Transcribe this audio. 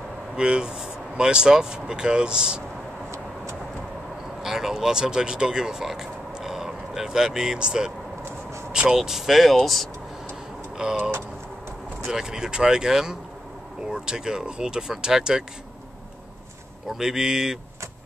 With my stuff because, I don't know, a lot of times I just don't give a fuck. And if that means that Chult fails, then I can either try again or take a whole different tactic, or maybe